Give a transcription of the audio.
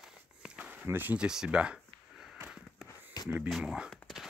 Начните с себя, любимого.